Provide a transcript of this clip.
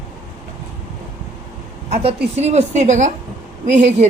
आता तिसरी वस्ती बघा, मी हे घेत.